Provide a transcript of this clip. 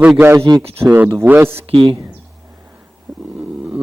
Gaźnik czy od WS-ki.